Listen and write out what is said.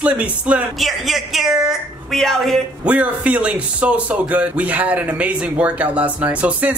Slimmy Slim. Yeah. We out here. We are feeling so, so good. We had an amazing workout last night. So since